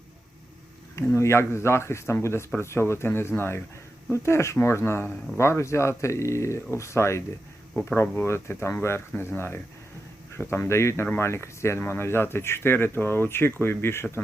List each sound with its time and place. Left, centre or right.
1.1 s speech: left
10.3 s speech: left